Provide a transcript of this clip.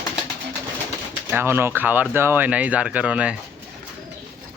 এখনো খাবার দেওয়া হয় নাই, যার কারণে।